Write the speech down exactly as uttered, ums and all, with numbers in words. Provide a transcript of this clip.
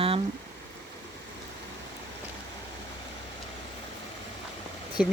ำ ที่